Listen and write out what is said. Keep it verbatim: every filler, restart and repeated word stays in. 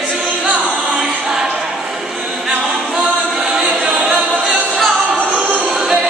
Too long. Now I'm wondering if your love's still strong.